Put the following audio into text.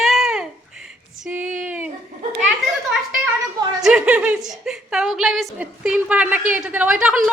ছি। এর থেকে তো 10 টাকা অনেক বড়। তার ওগুলাই বেশ তিন পাহাড় নাকি এটা ওইটা এখন।